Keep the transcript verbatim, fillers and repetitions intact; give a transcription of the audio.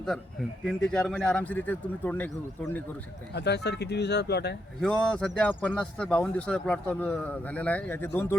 हं. तीन ते चार महिने आरामशीर इथे तुम्ही तोडणी करू तोडणी करू शकता. आता सर, किती दिवसाचा प्लॉट आहे? ह्यो सध्या पन्नास ते बावन्न दिवसाचा प्लॉट चालू झालेला आहे. याचे दोन तोड.